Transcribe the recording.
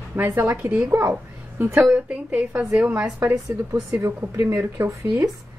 Mas ela queria igual. Então, eu tentei fazer o mais parecido possível com o primeiro que eu fiz.